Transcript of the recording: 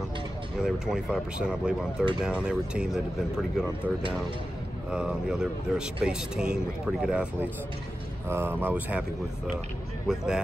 You know, they were 25%, I believe, on third down. They were a team that had been pretty good on third down. You know, they're a space team with pretty good athletes. I was happy with that.